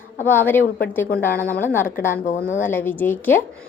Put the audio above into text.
അപ്പോൾ അവരെ ഉൾപ്പെടുത്തിക്കൊണ്ടാണ് നമ്മൾ നറുക്കിടാൻ പോകുന്നത് അല്ലേ വിജയിക്ക്.